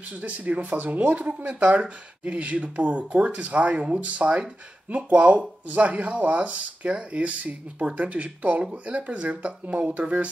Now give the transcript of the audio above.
Decidiram fazer um outro documentário dirigido por Curtis Ryan Woodside, no qual Zahi Hawass, que é esse importante egiptólogo, ele apresenta uma outra versão.